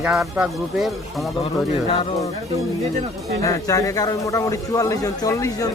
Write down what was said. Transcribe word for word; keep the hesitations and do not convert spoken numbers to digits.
এগারোটা গ্রুপের সমদল তৈরি হয়েছে। এগারো তিন, হ্যাঁ, চার এগারো, মোটামুটি চুয়াল্লিশ জন, চল্লিশ জন।